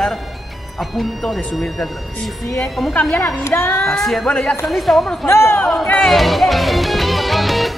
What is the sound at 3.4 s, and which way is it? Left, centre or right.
Speech, left.